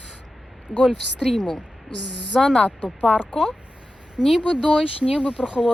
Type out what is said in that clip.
Гольфстріму занадто парко, ніби дощ, ніби прохолодно.